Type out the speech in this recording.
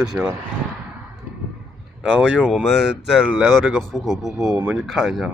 就行了。然后一会儿我们再来到这个壶口瀑布，我们去看一下。